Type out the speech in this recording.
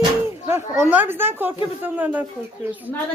Heh, onlar bizden korkuyor, biz de onlardan korkuyoruz. Bunlar da.